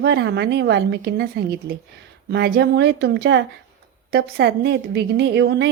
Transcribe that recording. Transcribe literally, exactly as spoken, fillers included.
रामाने वाल्मिकींना सांगितले, माझ्यामुळे तुमच्या तपसाधनेत विघ्ने येऊ नये.